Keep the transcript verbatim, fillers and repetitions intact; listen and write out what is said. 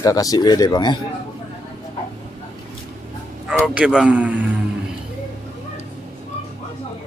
Kita kasih W D bang ya. Oke bang.